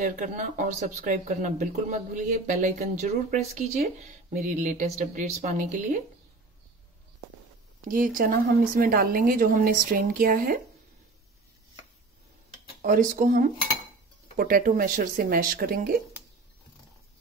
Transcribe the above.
Share करना और subscribe करना बिल्कुल मत भूलिए। बेल आइकन जरूर प्रेस कीजिए मेरी लेटेस्ट अपडेट्स पाने के लिए। ये चना हम इसमें डाल लेंगे जो हमने स्ट्रेन किया है, और इसको हम पोटैटो मैशर से मैश करेंगे।